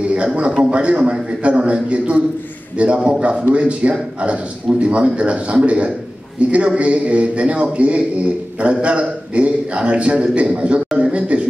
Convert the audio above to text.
Algunos compañeros manifestaron la inquietud de la poca afluencia últimamente a las asambleas, y creo que tenemos que tratar de analizar el tema. Yo probablemente es